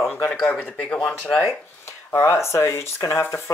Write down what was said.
I'm going to go with the bigger one today. Alright, so you're just going to have to